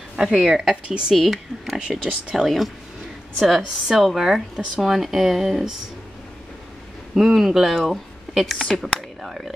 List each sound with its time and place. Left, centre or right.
0.1 s speech: centre
1.1 s speech: centre
1.8 s speech: centre
2.3 s speech: centre
7.2 s speech: centre